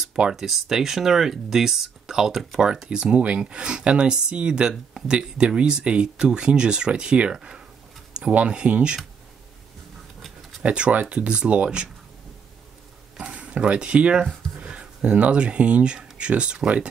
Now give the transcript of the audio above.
Part is stationary, this outer part is moving, and I see that there is a two hinges right here. One hinge I try to dislodge right here, and another hinge just right.